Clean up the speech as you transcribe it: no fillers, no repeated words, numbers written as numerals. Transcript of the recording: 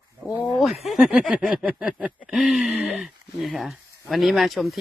โอ้ย นี่ค่ะ วันนี้มาชมที่